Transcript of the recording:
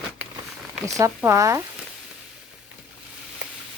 Isa pa.